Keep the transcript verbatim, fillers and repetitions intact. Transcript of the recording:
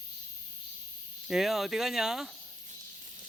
얘야, 어디 가냐?